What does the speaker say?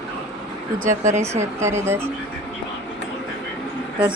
પૂજા કરે છે અત્યારે.